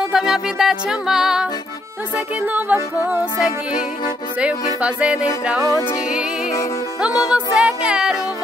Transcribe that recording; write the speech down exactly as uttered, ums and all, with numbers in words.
Da minha vida é te amar. Eu sei que não vou conseguir, não sei o que fazer nem pra onde ir. Amo você, quero.